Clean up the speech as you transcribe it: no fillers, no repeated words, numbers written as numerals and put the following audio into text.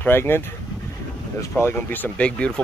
Pregnant. There's probably going to be some big, beautiful